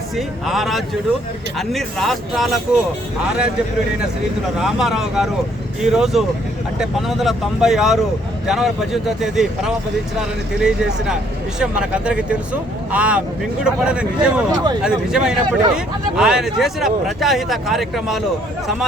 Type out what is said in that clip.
ఆరాధ్యుడు, అన్ని రాష్ట్రాలకు ఆరాధ్యప్రియుడైన శ్రీయుతుల రామారావు గారు ఈరోజు అంటే 1996 జనవరి 18వ తేదీ పరమపదించినారని తెలియజేసిన విషయం మనకందరికీ తెలుసు. ఆ మింగుడు పడని నిజము అది నిజమైనప్పటికీ ఆయన చేసిన ప్రజాహిత కార్యక్రమాలు సమాజ.